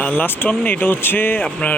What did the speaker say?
Last on এটা হচ্ছে আপনার।